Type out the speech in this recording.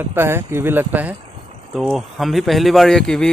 लगता है, कीवी लगता है। तो हम भी पहली बार ये कीवी।